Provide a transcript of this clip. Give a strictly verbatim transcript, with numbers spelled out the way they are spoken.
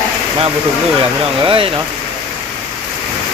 มาบ่ถึงมือแล้วพี่น้องเอ้ยเนาะ.